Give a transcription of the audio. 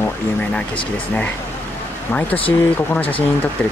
有名な景色ですね。毎年ここの写真撮ってる。